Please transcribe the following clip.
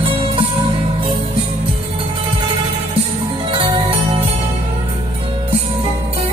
(no speech)